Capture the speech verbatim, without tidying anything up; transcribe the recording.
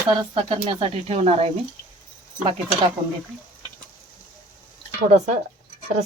रस्सा करण्यासाठी ठेवणार आहे मी, बाकीचं टाकून घेते थोडंसं.